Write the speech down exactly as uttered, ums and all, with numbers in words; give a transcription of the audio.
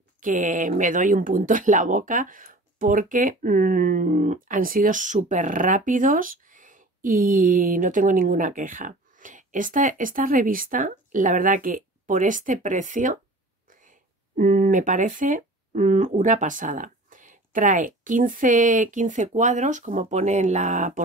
que me doy un punto en la boca porque mmm, han sido súper rápidos y no tengo ninguna queja. Esta, esta revista, la verdad que por este precio me parece mmm, una pasada. Trae quince, quince cuadros, como pone en la portada.